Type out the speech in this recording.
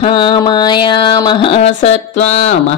Mahamaya మహాసత్వా.